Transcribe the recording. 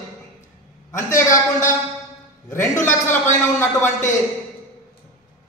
అంతేకాకుండా 2 లక్షల పైన ఉన్నటువంటి